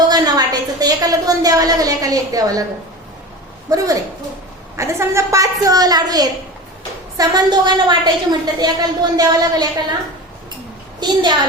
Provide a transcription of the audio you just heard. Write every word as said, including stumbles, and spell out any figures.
दोघांना वाटायचं तर एकाला दोन द्यावा लागेल, एकाला एक द्यावा लागेल, बरोबर आहे? आता समजा पाच अं, लाडू आहेत, समान दोघांना वाटायचे म्हटलं तर एकाला दोन द्यावा लागेल, एकाला तीन द्यावा.